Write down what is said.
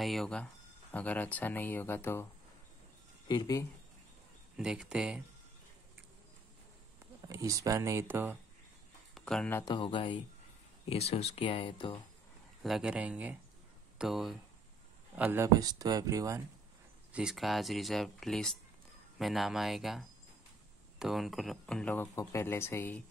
ही होगा, अगर अच्छा नहीं होगा तो फिर भी देखते हैं, इस बार नहीं तो करना तो होगा ही, ये सोच किया है तो लगे रहेंगे। तो all the best to everyone जिसका आज रिजर्व लिस्ट में नाम आएगा, तो उन लोगों को पहले से ही।